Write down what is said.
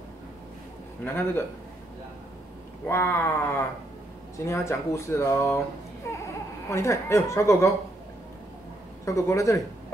我们来看这个，哇，今天要讲故事喽！哇，你看，哎呦，小狗狗，小狗狗在这里。